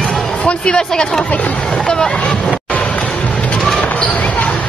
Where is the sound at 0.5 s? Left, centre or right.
Left.